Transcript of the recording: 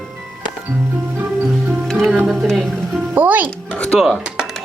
Не на батарейках. Ой. Хто?